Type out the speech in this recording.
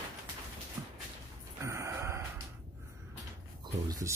Close this.